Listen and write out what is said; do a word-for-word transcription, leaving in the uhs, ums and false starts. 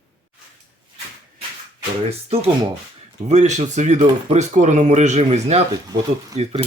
Приступимо. Вирішив це відео в прискореному режимі зняти, бо тут і в принципі.